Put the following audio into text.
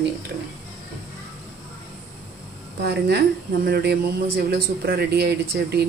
விட்டுருங்க. பாருங்கள், நம்மளுடைய மோமோஸ் எவ்வளோ சூப்பராக ரெடி ஆயிடுச்சு அப்படின்னு.